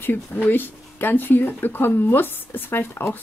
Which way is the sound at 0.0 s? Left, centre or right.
Left.